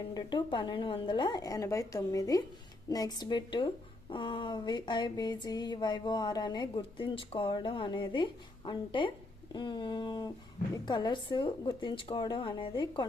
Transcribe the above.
To 1289. Next bit, VIBGYOR అనే గుర్తుంచుకోవడం అనేది, అంటే ఈ కలర్స్ గుర్తుంచుకోవడం అనేది.